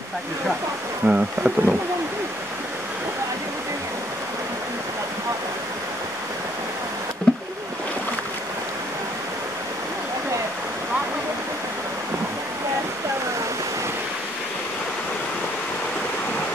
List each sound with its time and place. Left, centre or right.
1.0 s speech: centre
7.3 s rowboat: centre